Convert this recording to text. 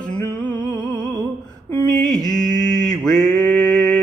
Knew me well.